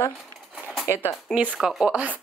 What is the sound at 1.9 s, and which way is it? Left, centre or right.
Speech, right.